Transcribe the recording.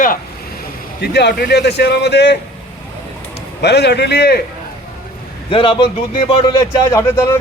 किती हॉटेली आता शहरामध्ये? बऱ्याच हॉटेली आहे. जर आपण दूध नाही पाठवले, चहा हॉटेल चालेल.